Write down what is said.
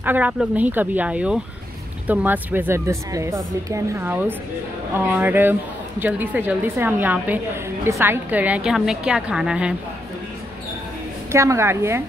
अगर आप लोग नहीं कभी आए हो तो must visit this place, Publican House. और जल्दी से जल्दी से हम यहाँ पे डिसाइड कर रहे हैं कि हमने क्या खाना है। क्या मंगा रही है?